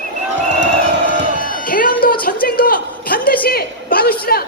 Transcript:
계엄도 전쟁도 반드시 막읍시다.